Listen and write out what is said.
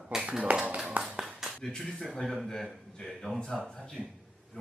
반갑습니다. 이제 주리스에 관련된 이제 영상, 사진 이런.